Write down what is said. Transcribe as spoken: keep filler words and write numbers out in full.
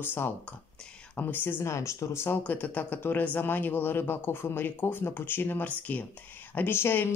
Русалка. А мы все знаем, что русалка – это та, которая заманивала рыбаков и моряков на пучины морские. Обещая им.